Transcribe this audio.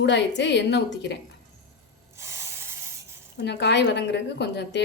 சூடாயிடுச்சு, எண்ணெய் ஊற்றிக்கிறேன். கொஞ்சம் காய் வதங்குறதுக்கு கொஞ்சம்.